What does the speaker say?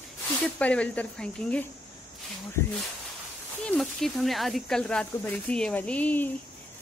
इसे परे वाली तरफ फेंकेंगे। और फिर ये मक्की तो हमने आधी कल रात को भरी थी, ये वाली।